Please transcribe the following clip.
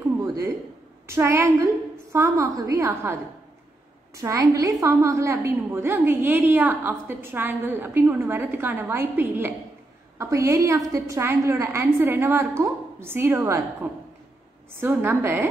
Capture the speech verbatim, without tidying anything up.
இருக்கும்போது triangle form ஆகவே ஆகாது. ட்ரையாங்கிளே ஃபார்ம் ஆகலை அப்படின்னும் போது அங்கே area of the triangle அப்படின்னு ஒன்று வரதுக்கான வாய்ப்பு இல்லை. அப்போ area of the ட்ரையாங்கிளோட answer என்னவா இருக்கும்? ஜீரோவாக இருக்கும். ஸோ நம்ம.